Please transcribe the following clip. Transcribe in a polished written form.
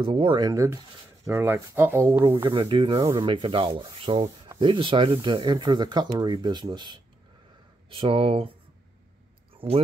The war ended, they're like, uh-oh, what are we going to do now to make a dollar? So they decided to enter the cutlery business. So when